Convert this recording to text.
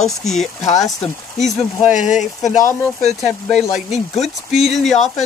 Pavelski past him. He's been playing phenomenal for the Tampa Bay Lightning. Good speed in the offense.